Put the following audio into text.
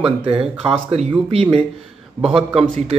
बनते हैं, खासकर यूपी में बहुत कम सीटें।